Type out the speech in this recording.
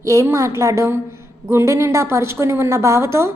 ఏం మాట్లాడడం? గుండె నిండా పరుచుకుని ఉన్న బావతో.